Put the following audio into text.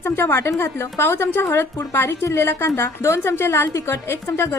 चमचा वाटण घातलं, पाव चमचा हळद पूड, बारीक चिरलेला कांदा, 2 चमचे लाल तिखट, 1 चमचा.